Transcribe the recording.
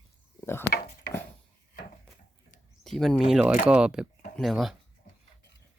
นะครับ ที่มันมีรอยก็แบบเนี่ยวะ